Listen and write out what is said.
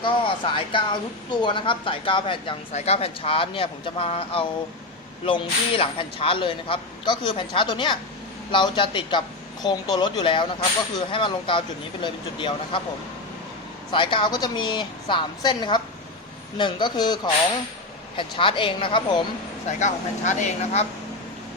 ก็สายกาวทุกตัวนะครับ สายกาวแผ่นอย่างสายกาวแผ่นชาร์จเนี่ยผมจะมาเอา ลงที่หลังแผ่นชาร์จเลยนะครับ ก็คือแผ่นชาร์จตัวเนี้ยเราจะติดกับโครงตัวรถอยู่แล้วนะครับ ก็คือให้มันลงกาวจุดนี้ไปเลยเป็นจุดเดียวนะครับผม สายกาวก็จะมี 3 เส้นนะครับ 1ก็คือของแผ่นชาร์จเองนะครับผมสายกาวของแผ่นชาร์จเองนะครับ